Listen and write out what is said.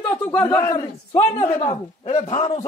तो तू गड़बड़ कर छोड़ ना दे बाबू। अरे धान।